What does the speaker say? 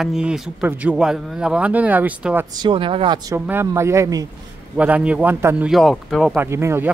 Su per giù, lavorando nella ristorazione, ragazzi, ormai a Miami guadagni quanto a New York, però paghi meno di.